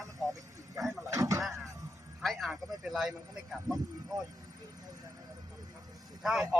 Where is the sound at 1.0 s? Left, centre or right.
Right.